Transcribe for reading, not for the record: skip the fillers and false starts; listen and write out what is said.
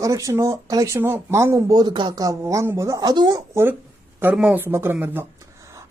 கரெக்ஷனோ கலெக்ஷனோ வாங்கும்போது அதுவும் ஒரு கர்மாவை சுமக்கிற மாதிரி தான்.